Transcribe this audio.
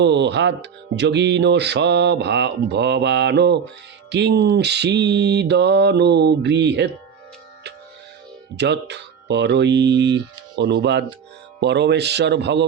হাত যোগিন ভবান কিংসিদনুগৃহেত যৎ পরই। অনুবাদ: পরমেশ্বর।